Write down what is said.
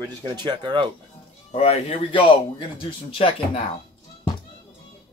We're just gonna check her out. All right, here we go. We're gonna do some checking now.